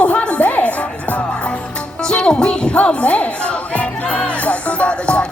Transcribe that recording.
하는데 지금 위험해.